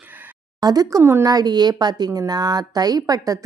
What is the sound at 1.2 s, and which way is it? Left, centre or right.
A woman's voice, right.